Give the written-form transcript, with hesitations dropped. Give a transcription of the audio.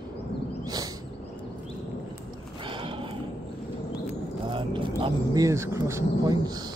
And Maze crossing points.